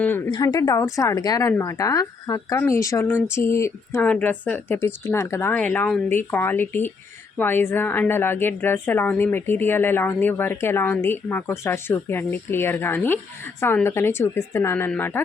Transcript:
అంటే డౌట్స్ అడిగారనమాట. అక్క మీషో నుంచి డ్రెస్ తెప్పించుకున్నారు కదా, ఎలా ఉంది quality wise and అలాగే డ్రెస్ ఎలా ఉంది, మెటీరియల్ ఎలా ఉంది, వర్క్ ఎలా ఉంది, మాకు ఒకసారి చూపించండి క్లియర్గా అని. సో అందుకని చూపిస్తున్నాను అనమాట.